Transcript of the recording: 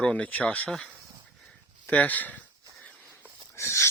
Бронечаша теж.